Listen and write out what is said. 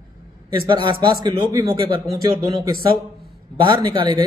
इस पर आसपास के लोग भी मौके पर पहुंचे और दोनों के शव बाहर निकाले गए।